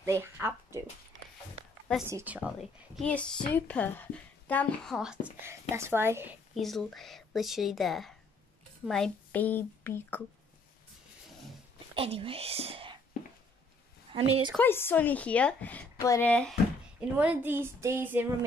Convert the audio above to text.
They have to. Let's see Charlie. He is super damn hot. That's why he's literally there. My baby. Anyways. I mean, it's quite sunny here, but in one of these days in